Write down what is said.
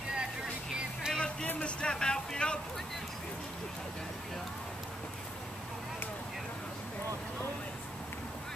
Hey, let's give him a step outfield.